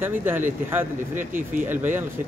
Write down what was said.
يعتمدها الاتحاد الإفريقي في البيان.